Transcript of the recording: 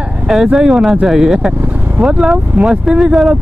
ऐसा ही होना चाहिए, मतलब मस्ती भी करो।